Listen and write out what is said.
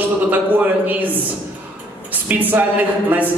Что-то такое из специальных.